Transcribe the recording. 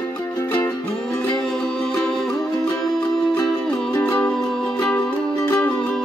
Ooh.